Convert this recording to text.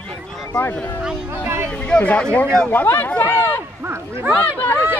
5 of them. Because that what Run, Sarah! Run,